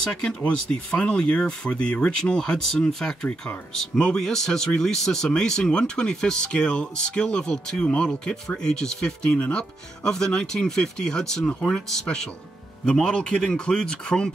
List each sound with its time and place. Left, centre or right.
0.0 s a man's voice: centre